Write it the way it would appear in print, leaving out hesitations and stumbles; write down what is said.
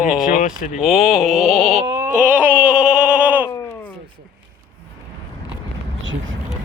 Нічого собі. Ого! Ого!